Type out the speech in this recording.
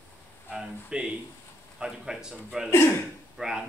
And B, how do you create this umbrella brand?